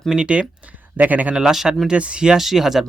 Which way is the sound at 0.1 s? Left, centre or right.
Right.